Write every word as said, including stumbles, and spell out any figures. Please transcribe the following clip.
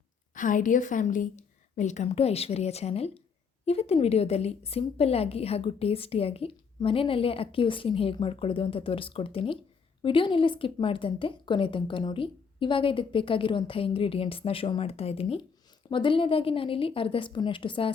Hi dear family, welcome to Aishwarya channel. ಇವತ್ತಿನ ವಿಡಿಯೋದಲ್ಲಿ ಸಿಂಪಲ್ಲಾಗಿ ಹಾಗೂ ಟೇಸ್ಟಿಯಾಗಿ ಮನೆಯಲ್ಲೇ ಅಕ್ಕಿ ಉಸ್ಲಿನ ಹೇಗೆ ಮಾಡ್ಕೊಳ್ಳೋದು ಅಂತ ತೋರಿಸ್ಕೊಡ್ತೀನಿ. ವಿಡಿಯೋನೆಲ್ಲ ಸ್ಕಿಪ್ ಮಾಡ್ದಂತೆ ಕೊನೆ ತನಕ ನೋಡಿ. ಇವಾಗ ಇದಕ್ಕೆ ಬೇಕಾಗಿರುವಂಥ ಇಂಗ್ರೀಡಿಯೆಂಟ್ಸ್ನ ಶೋ ಮಾಡ್ತಾ ಇದ್ದೀನಿ. ಮೊದಲನೇದಾಗಿ ನಾನಿಲ್ಲಿ ಅರ್ಧ ಸ್ಪೂನಷ್ಟು ಸಾಸಿವೆ.